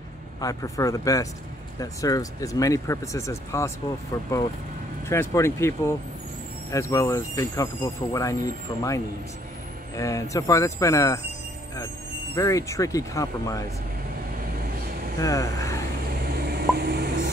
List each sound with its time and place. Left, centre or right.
0.4 s speech: centre
12.4 s speech: centre
15.2 s speech: centre
16.3 s a sound: right